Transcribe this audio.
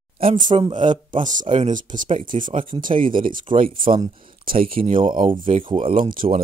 And from a bus owner's perspective, I can tell you that it's great fun taking your old vehicle along to one of